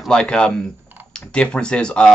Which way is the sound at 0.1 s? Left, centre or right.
Centre.